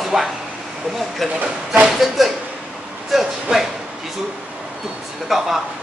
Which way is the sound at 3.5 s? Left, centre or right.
Right.